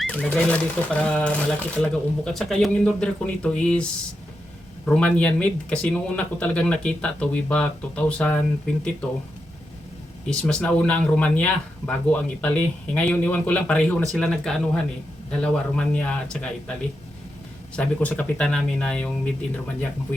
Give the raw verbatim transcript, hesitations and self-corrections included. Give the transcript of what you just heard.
Ilagay lang dito para malaki talaga umbok. At saka yung in-order ko nito is Romanian made. Kasi nung una ko talagang nakita to way back two thousand twenty-two is mas nauna ang Romania bago ang Italy. Eh, ngayon iwan ko lang, pareho na sila nagkaanuhan eh. Dalawa, Romania at saka Italy. Sabi ko sa kapitan namin na yung made in Romania kung